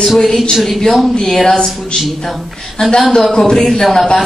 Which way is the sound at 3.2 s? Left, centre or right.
Centre.